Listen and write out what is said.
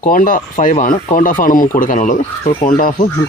കോണ്ട 5 ആണ്, കോണ്ടാഫ് ആണ് നമുക്ക് കൊടുക്കാനുള്ളത്. അപ്പോൾ കോണ്ടാഫ് നമുക്ക്